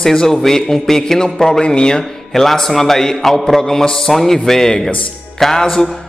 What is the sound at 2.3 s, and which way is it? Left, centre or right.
Speech, centre.